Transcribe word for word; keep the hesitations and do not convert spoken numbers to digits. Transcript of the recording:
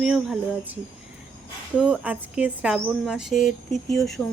আমিও ভালো আছি। তো আজকে শ্রাবণ মাসের তৃতীয় সোম।